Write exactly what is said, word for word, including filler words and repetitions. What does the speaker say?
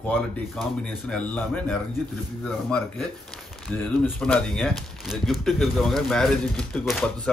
Quality combination எல்லாமே நிறைஞ்சு திருப்திகரமாக இருக்குது. இது எதுவும் மிஸ் பண்ணாதீங்க. இது கிஃப்ட்டுக்கு இருக்கவங்க மேரேஜ் கிஃப்ட்டுக்கு ஒரு பத்து.